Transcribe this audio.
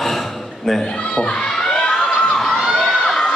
네.